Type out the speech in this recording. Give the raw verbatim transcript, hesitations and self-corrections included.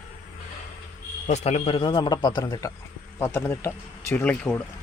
അപ്പോൾ സ്ഥലം വരുന്നത് നമ്മുടെ പത്തനംതിട്ട, പത്തനംതിട്ട ചുരുളിക്കോട്.